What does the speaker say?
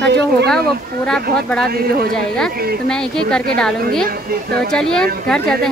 जो होगा वो पूरा बहुत बड़ा वीडियो हो जाएगा, तो मैं एक एक करके डालूंगी। तो चलिए घर चलते हैं।